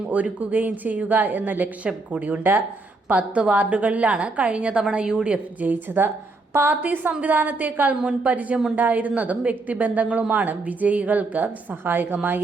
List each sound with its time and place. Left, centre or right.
0.1 s speech: right
3.1 s a woman's voice: right
5.5 s a woman's voice: right